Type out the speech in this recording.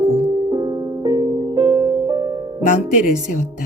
망대를 세웠다.